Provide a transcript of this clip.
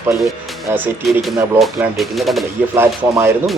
Set ചെയ്തിരിക്കുന്ന ബ്ലോക്കിലാണ് ഇരിക്കുന്നത്. കണ്ടില്ലേ, ഈ പ്ലാറ്റ്ഫോം ആയിരുന്നു.